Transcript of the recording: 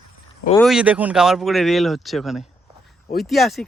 ওই যে দেখুন কামারপুকুরে রেল হচ্ছে ওখানে, ঐতিহাসিক।